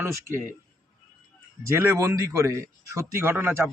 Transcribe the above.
মানুষকে জেলে বন্দি করে সত্যি ঘটনা চাপা।